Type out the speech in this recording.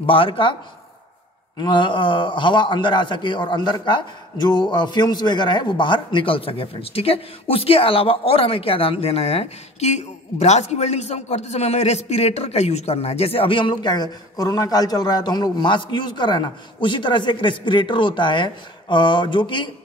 बाहर का हवा अंदर आ सके और अंदर का जो फ्यूम्स वगैरह है वो बाहर निकल सके फ्रेंड्स, ठीक है। उसके अलावा और हमें क्या ध्यान देना है कि ब्रास की वेल्डिंग करते समय हमें रेस्पिरेटर का यूज करना है। जैसे अभी हम लोग क्या कोरोना काल चल रहा है तो हम लोग मास्क यूज कर रहे हैं ना, उसी तरह से एक रेस्पिरेटर होता है जो कि